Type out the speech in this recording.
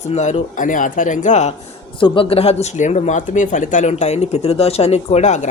అనే ఆధారంగా శుభగ్రహ దృష్టి లేనప్పుడు మాత్రమే ఫలితాలు ఉంటాయని. పితృదోషానికి కూడా.